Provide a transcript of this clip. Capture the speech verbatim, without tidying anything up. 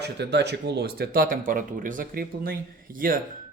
Бачите, датчик вологості та температури закріплений. Є.